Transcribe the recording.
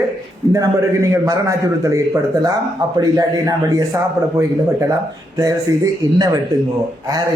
இந்த நம்பருக்கு நீங்கள் மரண அச்சுறுத்தலை ஏற்படுத்தலாம். அப்படி இல்லாட்டி நான் வெளியே சாப்பிட போய்களை வெட்டலாம். தயவு செய்து என்ன வெட்டுங்கோ, யாரை.